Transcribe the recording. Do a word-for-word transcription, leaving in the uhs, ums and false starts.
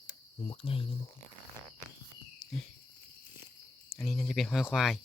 หมูบักใหญ่นี่ทุกคน นี่ อันนี้น่าจะเป็นห้อยควาย